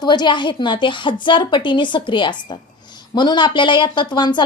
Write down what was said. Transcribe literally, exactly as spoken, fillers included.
जे आहेत ना, ते हजार पटीने सक्रिय असतात. म्हणून आपल्याला या तत्वांचा.